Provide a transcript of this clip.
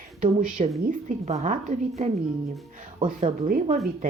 Тому що містить багато вітамінів, особливо вітамін.